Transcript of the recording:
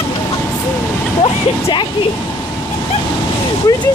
Jackie, we just.